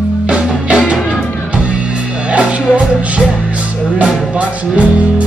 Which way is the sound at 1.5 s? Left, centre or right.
Right.